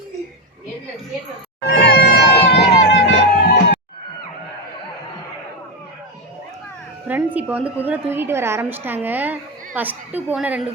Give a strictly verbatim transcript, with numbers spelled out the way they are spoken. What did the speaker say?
Friends, இப்போ வந்து குதிரை தூக்கிட்டு வர ஆரம்பிச்சிட்டாங்க. ஃபஸ்ட்டு போன ரெண்டு.